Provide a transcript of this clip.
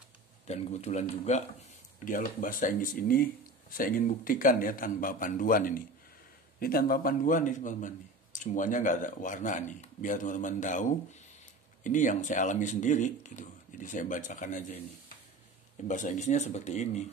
Dan kebetulan juga dialog bahasa Inggris ini saya ingin buktikan ya tanpa panduan ini. Ini tanpa panduan nih, teman-teman nih. Semuanya nggak ada warna nih. Biar teman-teman tahu ini yang saya alami sendiri gitu. Jadi saya bacakan aja ini. Bahasa Inggrisnya seperti ini.